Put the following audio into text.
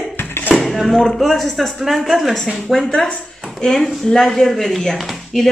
Para el amor, todas estas plantas las encuentras en la yerbería. Y le